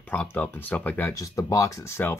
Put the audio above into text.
propped up and stuff like that. Just the box itself.